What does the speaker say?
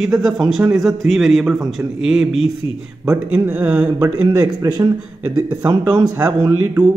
See that the function is a three variable function a, b, c, but in the expression some terms have only two.